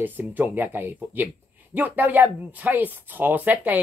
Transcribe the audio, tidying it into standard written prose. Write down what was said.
心中這个福音。有兜也毋在錯失个